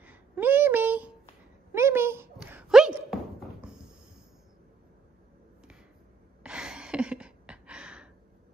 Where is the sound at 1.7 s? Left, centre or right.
Centre.